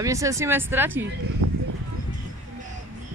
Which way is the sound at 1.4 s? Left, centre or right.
Right.